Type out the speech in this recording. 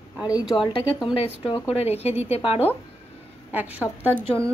আর এই জলটাকে তোমরা স্টোর করে রেখে দিতে পারো এক সপ্তাহের জন্য।